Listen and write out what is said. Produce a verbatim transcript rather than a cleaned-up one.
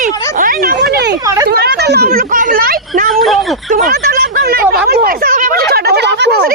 ওই নামুনি, তোমারও তো লাভ কম নাই নামুনি, তোমারও তো লাভ কম নাই। পয়সা হবে বলে ছোট ছেলের কথা শুনে।